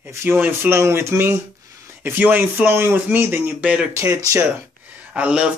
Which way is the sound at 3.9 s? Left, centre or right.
Right.